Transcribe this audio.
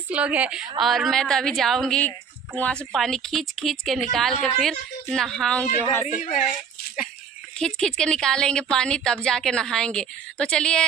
लोग है और मैं तो अभी जाऊंगी कुआं से पानी खींच खींच के निकाल के फिर नहाऊंगी वहाँ से। खींच खींच के निकालेंगे पानी तब जाके नहाएंगे। तो चलिए।